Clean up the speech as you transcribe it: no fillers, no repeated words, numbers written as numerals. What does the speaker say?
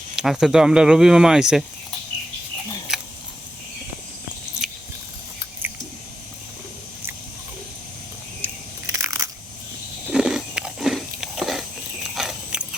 আজকে তো আমরা রবি মামা আইছে।